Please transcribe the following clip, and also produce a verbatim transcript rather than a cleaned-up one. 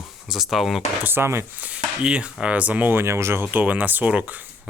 Заставлено корпусами. І е, замовлення вже готове на сорок.